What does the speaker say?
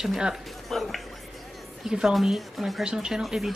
Show me up. You can follow me on my personal channel, Ibby.